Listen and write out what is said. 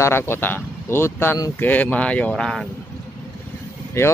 Utara kota, Hutan Kemayoran. Yo.